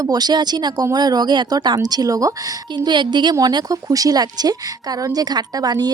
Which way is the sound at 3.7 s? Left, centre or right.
Right.